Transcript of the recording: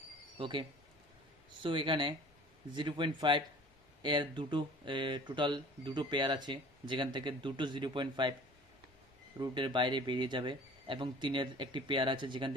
ওকে, so এখানে 0.5 এর দুটো, টোটাল দুটো পেয়ার আছে, যেখান থেকে দুটো 0.5 রুটের বাইরে বেরিয়ে যাবে এবং তিনের একটি পেয়ার আছে যেখান।